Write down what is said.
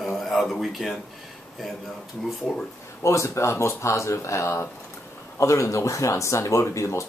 out of the weekend and to move forward. What was the most positive, other than the win on Sunday, what would be the most